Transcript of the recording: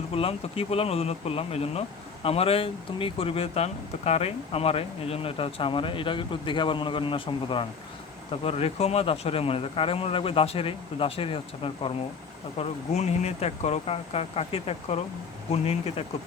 পড়লাম, তো কী পড়লাম? নজরুল পড়লাম। এই জন্য আমারে তুমি করিবে তান, তো কারে? আমারে, এই জন্য এটা হচ্ছে আমারে। এটা একটু দেখে আবার মনে করেন না সম্প্রদান। তারপর রেখো মা দাসরে মনে, তো কারে মনে রাখবে? দাসেরে, তো দাসেরই হচ্ছে আপনার কর্ম। তারপর গুণহীনে ত্যাগ করো, কাকে ত্যাগ করো? গুণহীনকে ত্যাগ করতে।